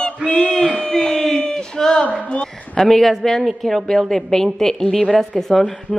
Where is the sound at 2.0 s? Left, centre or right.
Left.